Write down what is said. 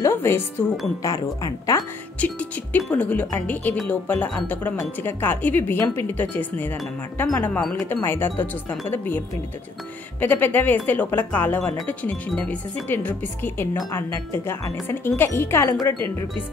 వేస్తూ ఉంటారు అంట. చిట్టి చిట్టి పునుగులు అండి ఇవి. లోపల అంతా కూడా మంచిగా ఇవి బియ్యం పిండితో చేసినది అన్నమాట. మనం మామూలుగా అయితే మైదాతో చూస్తాం కదా, బియ్యం పిండితో చేసిన పెద్ద పెద్ద వేస్తే లోపల కాలవ అన్నట్టు చిన్న చిన్న వేసేసి 10 రూపీస్కి ఎన్నో అన్నట్టుగా అనేసి. ఇంకా ఈ కాలం కూడా 10 రూపీస్.